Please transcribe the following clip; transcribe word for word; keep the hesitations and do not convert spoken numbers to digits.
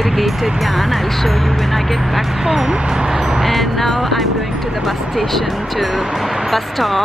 Variegated yarn. I'll show you when I get back home. And now I'm going to the bus station, to bus stop.